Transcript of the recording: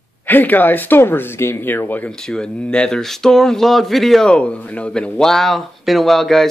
Hey guys, Storm vs. Game here. Welcome to another Storm Vlog video. I know it's been a while guys.